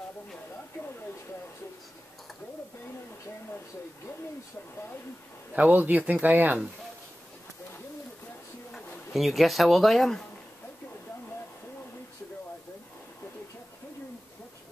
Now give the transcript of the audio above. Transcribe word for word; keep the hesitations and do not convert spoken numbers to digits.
They're not going to raise taxes. Go to Boehner and Cantor and say, give me some Biden. How old do you think I am? Can you guess how old I am? They could have done that four weeks ago, I think, but they kept figuring.